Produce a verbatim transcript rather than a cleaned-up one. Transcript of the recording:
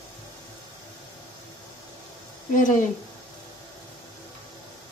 Vereyim.